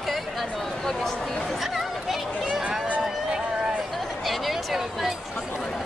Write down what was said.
Okay. 抗議していいですか？ Thank you. All right. And you too.